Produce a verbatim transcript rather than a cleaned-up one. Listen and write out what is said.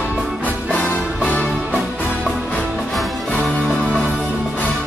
(no speech)